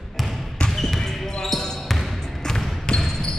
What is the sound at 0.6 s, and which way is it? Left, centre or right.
Basketball bounce, centre.